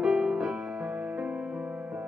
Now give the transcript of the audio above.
(no speech)